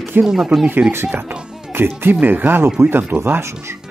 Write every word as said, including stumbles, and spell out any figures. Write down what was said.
Εκείνο να τον είχε ρίξει κάτω. Και τι μεγάλο που ήταν το δάσος!